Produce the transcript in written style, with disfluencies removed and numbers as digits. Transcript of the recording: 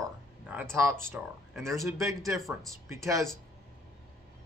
Not a top star. And there's a big difference because